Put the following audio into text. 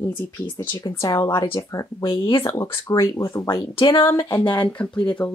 Easy piece that you can style a lot of different ways. It looks great with white denim, and then completed the